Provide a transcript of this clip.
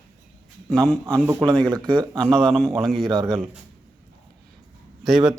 நம் அன்பு குழந்தைகளுக்கு அன்னதானம் வழங்குகிறார்கள். தெய்வ.